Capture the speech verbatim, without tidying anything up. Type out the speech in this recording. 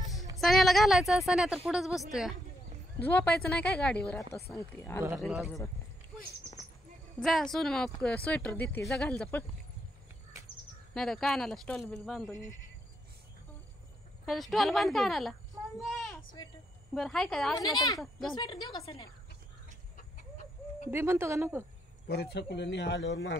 सन्याला घालायचं, सन्या तर पुढंच बसतोय. झोपायचं नाही काय गाडीवर आता सांगते अंधार. जा सोनू मग स्वेटर देते, जा घाल जा पळ. नाही तर कानाला स्टॉल बिल बांधून ये. स्टॉल बांध कानाला. बरं हाय का असला तर घाल. स्वेटर देऊ का सन्या? दे म्हणतो का नको? परत छकुले निहाल्यावर.